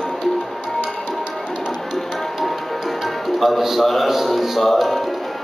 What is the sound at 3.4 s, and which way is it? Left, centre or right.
Speech, centre.